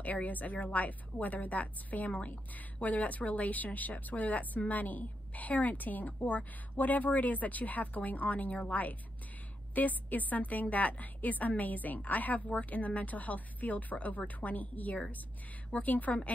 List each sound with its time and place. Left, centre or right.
0.0 s a woman's voice: left